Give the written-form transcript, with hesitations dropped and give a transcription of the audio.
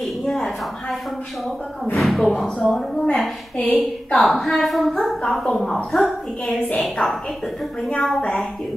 Như là cộng hai phân số có cùng mẫu số đúng không nào? Thì cộng hai phân thức có cùng mẫu thức thì các em sẽ cộng các tử thức với nhau và giữ.